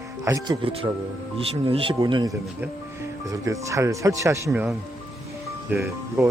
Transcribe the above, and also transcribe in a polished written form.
아직도 그렇더라고요. 20년, 25년이 됐는데. 그래서 이렇게 잘 설치하시면, 예, 이거.